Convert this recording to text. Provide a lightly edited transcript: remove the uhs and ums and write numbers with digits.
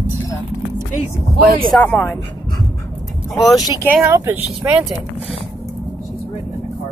Daisy, But it's not mine. Well, she can't help it. She's panting. She's ridden in a car.